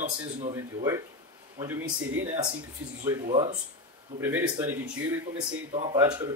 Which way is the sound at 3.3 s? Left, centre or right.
Right.